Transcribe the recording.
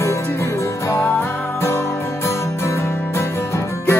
Till down.